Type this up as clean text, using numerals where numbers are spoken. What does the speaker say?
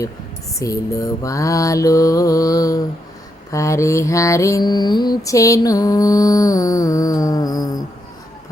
సిలువలో పరిహరించెను.